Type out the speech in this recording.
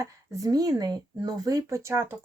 Зміни, новий початок.